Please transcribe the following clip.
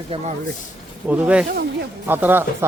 പൊതുവെ അത്ര.